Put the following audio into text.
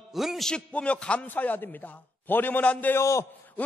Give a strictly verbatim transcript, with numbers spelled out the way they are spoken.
음식 보며 감사해야 됩니다. 버리면 안 돼요.